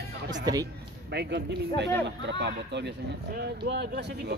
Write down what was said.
Istri. Baygon ini minum. Baygon lah, berapa botol biasanya? Dua gelas aja. Dua.